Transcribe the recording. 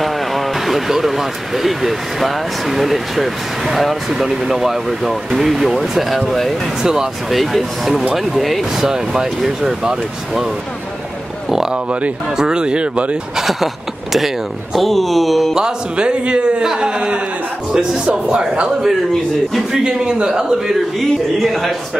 I are gonna go to Las Vegas. Last minute trips. I honestly don't even know why we're going. New York to LA to Las Vegas in one day. Son, my ears are about to explode. Wow, buddy. We're really here, buddy. Damn. Ooh, Las Vegas! This is so far. Elevator music. You pre-gaming in the elevator, B? Yeah, you getting hyped.